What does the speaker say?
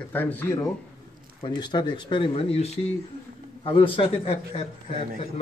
At time zero, when you start the experiment, you see, I will set it at